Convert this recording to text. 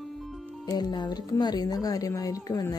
എല്ലാവർക്കും അറിയുന്ന കാര്യമായിരിക്കും. എന്നാൽ.